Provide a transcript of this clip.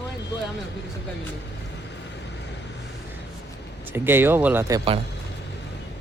હોય ને તોય અમે ફીર સગાવી લઈએ. જગ્યા એવો બોલા તે પણ.